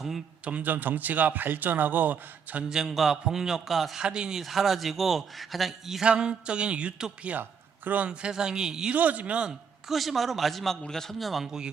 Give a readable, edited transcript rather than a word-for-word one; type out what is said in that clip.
점점 정치가 발전하고 전쟁과 폭력과 살인이 사라지고 가장 이상적인 유토피아, 그런 세상이 이루어지면 그것이 바로 마지막 우리가 천년왕국이고.